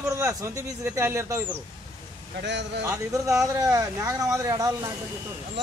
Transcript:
ಬರ್ತದ ಸೊಂತಿ ಬೀಜ ಗತಿ ಅಲ್ಲಿ ಇರ್ತಾವ ಇದ್ರು. ಕಡೆ ಆದ್ರೆ ಅದು ಇದ್ರದ್ದು ಆದ್ರೆ ಮ್ಯಾಗ ನಾವ್ ಆದ್ರೆ ಎಡಾಲ್ ನಾಲ್ಕು ಇರ್ತವ್ರಿ.